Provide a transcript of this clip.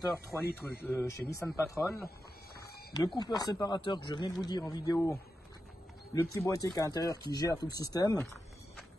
3 litres chez Nissan Patrol. Le coupleur séparateur que je viens de vous dire en vidéo, le petit boîtier qui est à l'intérieur qui gère tout le système.